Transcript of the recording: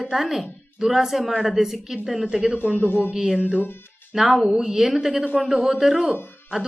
ತಾನೆ, ದುರಾಸೆ ಮಾಡದೆ ಸಿಕ್ಕಿದ್ದನ್ನು ತೆಗೆದುಕೊಂಡು ಹೋಗಿ ಎಂದು. ನಾವು ಏನು ತೆಗೆದುಕೊಂಡು ಹೋದರೂ ಅದು.